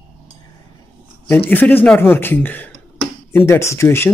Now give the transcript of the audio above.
And if it is not working in that situation,